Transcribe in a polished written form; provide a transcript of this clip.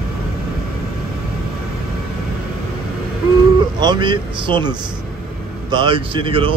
Ami Sonis. Daha yükseğini gören.